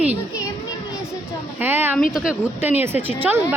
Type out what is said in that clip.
হ্যাঁ, আমি তোকে ঘুরতে নিয়ে এসেছি, চল।